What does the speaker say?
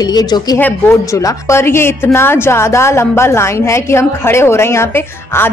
लिए, जो कि है बोट झूला। पर ये इतना ज्यादा लंबा लाइन है कि हम खड़े हो रहे हैं यहाँ पे।